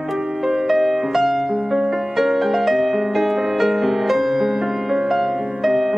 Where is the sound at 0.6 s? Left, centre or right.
Centre.